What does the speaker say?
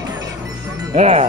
Ah.